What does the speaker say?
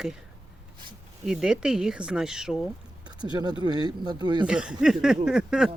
І де ти їх знайшов? Це вже на другий заход держу.